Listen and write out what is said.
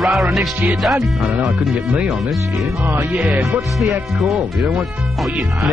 Rara next year, Doug? I don't know. I couldn't get me on this year. Oh, yeah. What's the act called? You know what? Oh, you know.